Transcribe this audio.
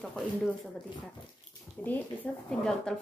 Toko Indo Sobat Lisa. Jadi Lisa tinggal telepon.